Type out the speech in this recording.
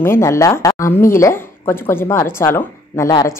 நல்லா அம்மியில் கொஞ்சம் கொஞ்சமாக அரைச்சாலும் நல்லா அரைச்சி.